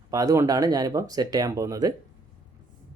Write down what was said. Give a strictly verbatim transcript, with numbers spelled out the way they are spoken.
അപ്പോൾ അതുകൊണ്ടാണ് ഞാനിപ്പം സെറ്റ് ചെയ്യാൻ പോകുന്നത്.